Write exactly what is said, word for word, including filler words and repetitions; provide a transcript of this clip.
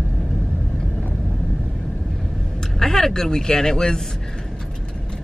I had a good weekend. It was